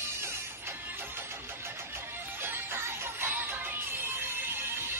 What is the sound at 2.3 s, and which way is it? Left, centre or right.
Music, right.